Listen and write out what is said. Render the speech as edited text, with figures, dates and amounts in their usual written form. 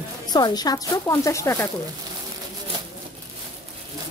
Sorry 750 টাকা করে।